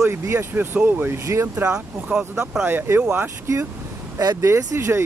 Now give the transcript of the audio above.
Proibir as pessoas de entrar por causa da praia. Eu acho que é desse jeito.